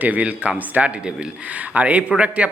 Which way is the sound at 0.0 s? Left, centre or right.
Right.